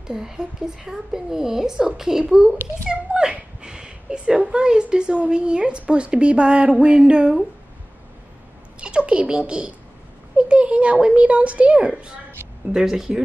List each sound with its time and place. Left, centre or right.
0.0 s a woman's voice: centre
8.8 s speech: right
12.7 s a woman's voice: centre